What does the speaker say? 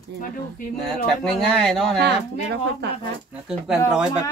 มาดูฝีมือ นะแบบง่ายๆเนาะนะครับ เดี๋ยวเราค่อยตัดออก นะคือการร้อยแบบ